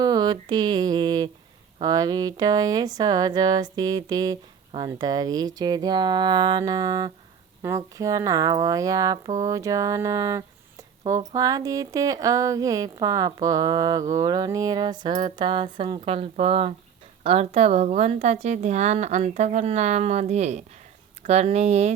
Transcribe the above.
वृत्ती अवीट हे सहज स्थिती. अंतरीचे ध्यान मुख्य नावया पूजन. उपाधिते अवघे पाप गोळ निरसता संकल्प. अर्थ, भगवंताचे ध्यान अंतःकरणामध्ये करणे हे.